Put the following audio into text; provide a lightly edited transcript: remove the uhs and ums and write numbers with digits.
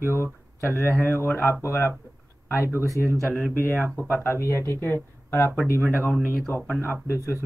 चल रहे हैं और आपको अगर आप IPO के सीजन चल रहे भी हैं, आपको पता भी है, ठीक है। और आपका डीमैट अकाउंट नहीं है तो अपन आप डिस्क्रिप्शन।